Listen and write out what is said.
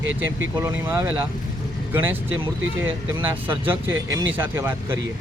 HMP કોલોનીમાં આવેલા ગણેશ જે મૂર્તિ છે તેમના સર્જક છે એમની સાથે વાત કરીએ.